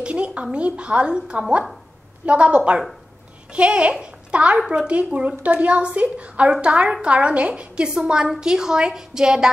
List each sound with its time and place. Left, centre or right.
0.0 s a woman's voice: centre